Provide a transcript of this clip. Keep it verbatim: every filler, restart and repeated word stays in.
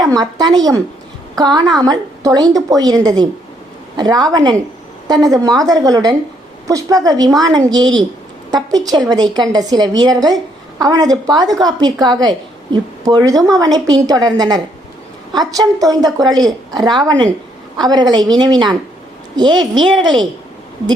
அத்தனையும் காணாமல் தொலைந்து போயிருந்தது. ராவணன் தனது மாதர்களுடன் புஷ்பக விமானம் ஏறி தப்பிச் செல்வதைக் கண்ட சில வீரர்கள் அவனது பாதுகாப்பிற்காக இப்பொழுதும் அவனை பின்தொடர்ந்தனர். அச்சம் தோய்ந்த குரலில் ராவணன் அவர்களை வினவினான். ஏ வீரர்களே!